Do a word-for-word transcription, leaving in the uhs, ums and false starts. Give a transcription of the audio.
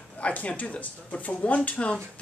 I can't do this. But for one term,